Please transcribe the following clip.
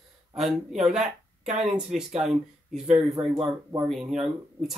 And, you know, that going into this game is very, very worrying. You know, we